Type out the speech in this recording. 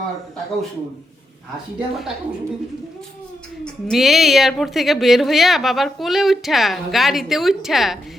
টাকা উসুল, হাসিটা আমার টাকা উসুল। মেয়ে এয়ারপোর্ট থেকে বের হইয়া বাবার কোলে উঠা, গাড়িতে উঠা।